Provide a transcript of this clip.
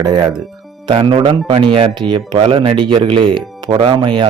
கிடையாது. தன்னுடன் பணியாற்றிய பல நடிகர்களே பொறாமையால்.